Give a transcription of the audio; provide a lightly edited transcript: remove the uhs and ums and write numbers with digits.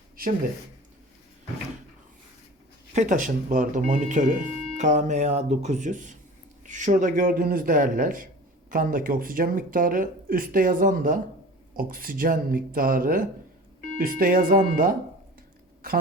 Şimdi PETAŞ'ın bu arada monitörü KMA 900. Şurada gördüğünüz değerler kandaki oksijen miktarı, üstte yazan da oksijen miktarı, üstte yazan da.